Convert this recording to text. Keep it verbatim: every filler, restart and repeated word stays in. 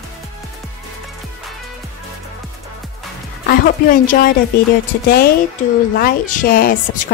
I hope you enjoyed the video today. Do like, share, subscribe.